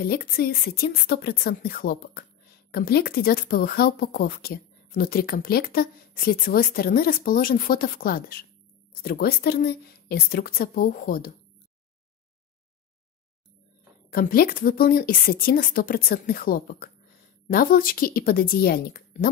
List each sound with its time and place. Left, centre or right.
0.0 s speech: left
14.1 s speech: left